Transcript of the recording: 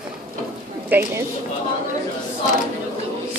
Danish.